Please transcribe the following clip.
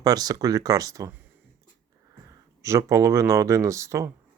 Персику лікарство. Вже 10:30.